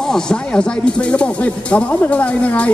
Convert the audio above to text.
Oh, zij die tweede bocht in. Gaan we andere lijnen rijden.